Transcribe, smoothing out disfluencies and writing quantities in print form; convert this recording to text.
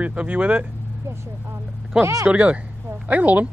of you with it? Yeah, sure. Come on, let's go together. Yeah. I can hold him.